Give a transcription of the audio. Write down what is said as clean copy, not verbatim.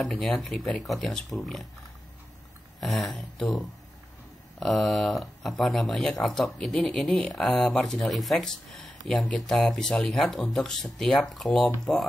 Dengan repair record yang sebelumnya. Nah, itu apa namanya, atau ini marginal effects yang kita bisa lihat untuk setiap kelompok.